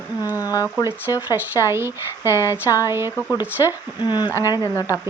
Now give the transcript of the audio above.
കുളിച്ച് ഫ്രഷായി ചായയൊക്കെ കുടിച്ച് അങ്ങനെ നിന്നു കേട്ടോ.